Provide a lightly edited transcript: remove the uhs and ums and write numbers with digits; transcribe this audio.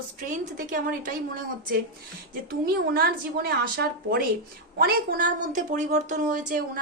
Strength দেখে আমার এটাই মনে হচ্ছে যে তুমি ওনার জীবনে আসার পরে অনেক ওনার মধ্যে পরিবর্তন হয়েছে।